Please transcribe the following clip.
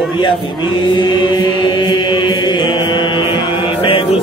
Podría vivir. Me gusta.